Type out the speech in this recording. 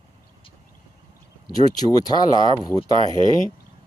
जो चौथा लाभ होता है।